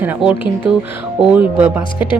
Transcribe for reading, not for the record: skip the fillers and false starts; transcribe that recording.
না, ওর কিন্তু ওই বাস্কেটের।